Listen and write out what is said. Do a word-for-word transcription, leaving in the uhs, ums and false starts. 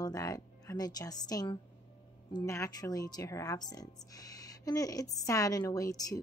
That I'm adjusting naturally to her absence. And it, it's sad in a way too.